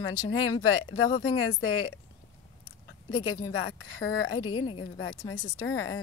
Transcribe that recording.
Mention her name, but the whole thing is they gave me back her ID and I gave it back to my sister.